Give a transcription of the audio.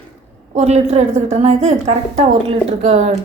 1 litre எடுத்துக்கிட்டோன்னா இது கரெக்டாக 1 லிட்டருக்கு.